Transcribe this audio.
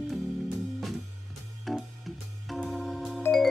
(no speech)